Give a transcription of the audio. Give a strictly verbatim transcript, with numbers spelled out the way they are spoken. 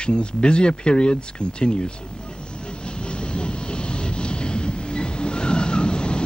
Busier periods continues.